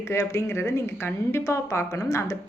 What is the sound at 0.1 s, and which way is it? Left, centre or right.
A woman's voice, left.